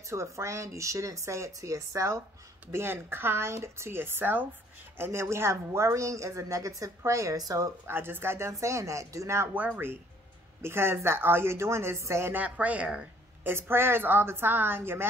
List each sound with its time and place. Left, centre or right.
0.1 s speech: right
2.7 s speech: right
7.8 s speech: right
9.5 s speech: right
12.4 s speech: right
13.4 s speech: right